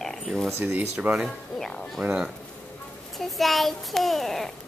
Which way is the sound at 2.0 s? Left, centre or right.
Centre.